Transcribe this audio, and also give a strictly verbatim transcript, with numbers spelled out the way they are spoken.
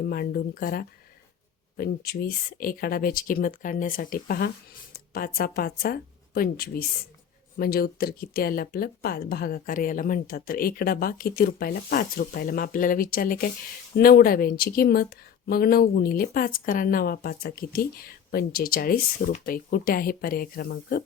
मांडून करा. पंचवीस. एका डब्याची किंमत काढण्यासाठी पहा, पाचा पाचा पंचवीस, म्हणजे उत्तर किती आलं आपलं? पाच. भागाकार याला म्हणतात. तर एक डबा किती रुपयाला? पाच रुपयाला. मग आपल्याला विचारले काय? नऊ डब्यांची किंमत. मग नऊ गुणिले पाच करा. नवा पाचा किती? पंचेचाळीस रुपये. कुठे आहे पर्याय क्रमांक?